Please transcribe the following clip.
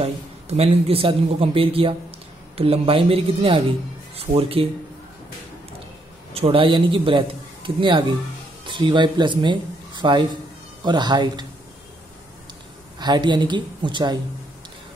तो मैंने इनके साथ इनको कंपेयर किया तो लंबाई मेरी कितनी आ गई 4K, चौड़ाई यानी कि ब्रेथ कितनी आ गई 3y plus में 5, और हाइट यानी कि ऊंचाई।